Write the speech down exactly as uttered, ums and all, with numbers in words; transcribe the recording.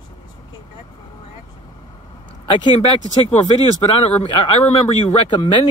You came back for more action. I came back to take more videos, but I don't. Rem- I remember you recommending.